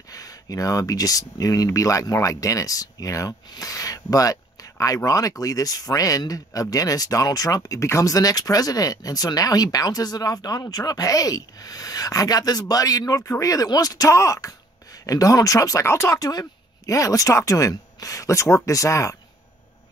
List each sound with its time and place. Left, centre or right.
0.1 s speech: left